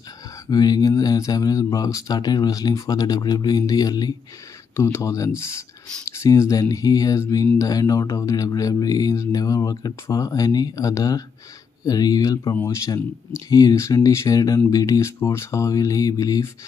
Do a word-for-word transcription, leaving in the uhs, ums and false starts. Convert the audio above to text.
Wiggins and Samuel Brock started wrestling for the W W E in the early two thousands. Since then, he has been the end out of the W W E and never worked for any other rival promotion. He recently shared on B T Sports how will he believe.